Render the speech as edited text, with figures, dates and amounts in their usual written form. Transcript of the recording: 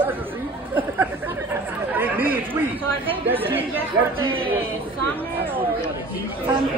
It means we. So are they visiting just for the summer or?